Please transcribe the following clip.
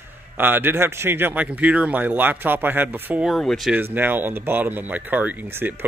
I did have to change out my computer. My laptop I had before, which is now on the bottom of my cart. You can see it